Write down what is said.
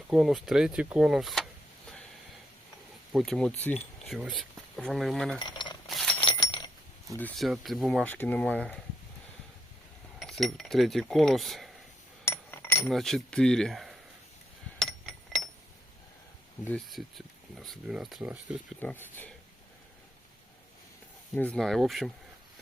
Конус, третій конус. Потім оці чогось вони в мене десятої бумажки немає. Це третій конус на 4. 10, 11, 12, 13, 14, 15. Не знаю. В общем,